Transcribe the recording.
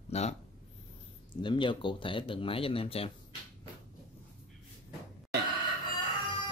Đó, điểm vô cụ thể từng máy cho anh em xem.